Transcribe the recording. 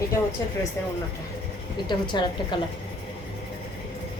এটা হচ্ছে ড্রেসের ওড়নাটা। এটা হচ্ছে আর একটা কালার।